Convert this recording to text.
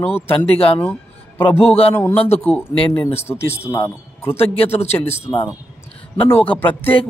తండ్రిగాను ప్రభువుగాను ఉన్నందుకు నేను నిన్ను స్తుతిస్తున్నాను, కృతజ్ఞతలు చెల్లిస్తున్నాను. నన్ను ఒక ప్రత్యేక